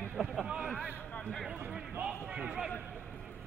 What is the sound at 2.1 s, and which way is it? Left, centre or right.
Speech, right.